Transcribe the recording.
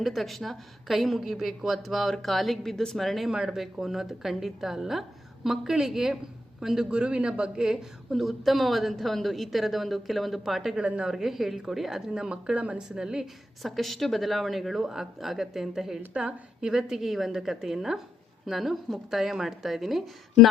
ತಕ್ಷಣ ಕೈ ಮುಗಿಬೇಕು ಅಥವಾ ಅವ್ರ ಕಾಲಿಗೆ ಬಿದ್ದು ಸ್ಮರಣೆ ಮಾಡಬೇಕು ಅನ್ನೋದು ಖಂಡಿತ ಅಲ್ಲ. ಮಕ್ಕಳಿಗೆ ಒಂದು ಗುರುವಿನ ಬಗ್ಗೆ ಒಂದು ಉತ್ತಮವಾದಂಥ ಒಂದು ಈ ಥರದ ಒಂದು ಕೆಲವೊಂದು ಪಾಠಗಳನ್ನು ಅವ್ರಿಗೆ ಹೇಳ್ಕೊಡಿ. ಅದರಿಂದ ಮಕ್ಕಳ ಮನಸ್ಸಿನಲ್ಲಿ ಸಾಕಷ್ಟು ಬದಲಾವಣೆಗಳು ಆಗತ್ತೆ ಅಂತ ಹೇಳ್ತಾ ಇವತ್ತಿಗೆ ಈ ಒಂದು ಕಥೆಯನ್ನು ನಾನು ಮುಕ್ತಾಯ ಮಾಡ್ತಾ ಇದ್ದೀನಿ.